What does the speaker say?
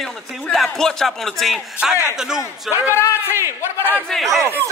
On the team. We got Pork Chop on the team. I got the noobs. What about our team? What about our team?